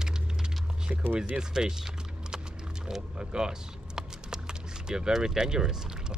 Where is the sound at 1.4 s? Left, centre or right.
Centre.